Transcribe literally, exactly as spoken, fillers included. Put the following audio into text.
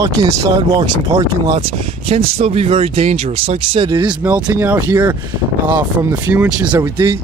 Walking sidewalks and parking lots can still be very dangerous. Like I said, it is melting out here uh, from the few inches that we did.